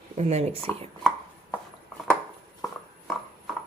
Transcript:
നന്നായി മിക്സ് ചെയ്യാം.